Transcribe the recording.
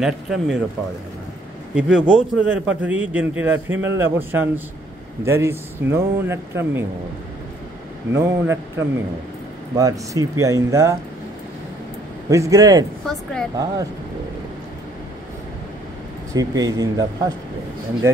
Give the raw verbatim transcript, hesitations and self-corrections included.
Natrum মিউরও পাওয়া যায় না। If you go through the repertory, genital female abortions, there is no natrum mur, no natrum mur, but Sepia in the which grade? First grade. First grade. Sepia is in the first grade. And there.